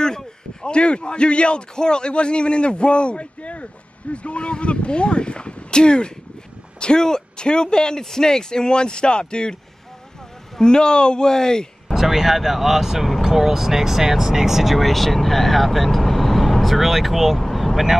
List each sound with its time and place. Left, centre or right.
0.0 s a man's voice: centre
10.6 s speech: left
11.9 s speech: centre
17.4 s vehicle: centre